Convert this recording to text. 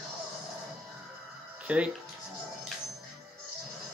Okay.